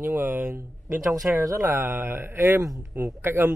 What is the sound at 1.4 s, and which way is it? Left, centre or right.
Speech, right.